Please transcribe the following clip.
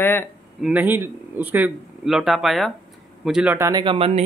मैं नहीं उसके लौटा पाया, मुझे लौटाने का मन नहीं।